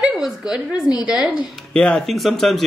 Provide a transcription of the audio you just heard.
It was good. It was needed. Yeah, I think sometimes you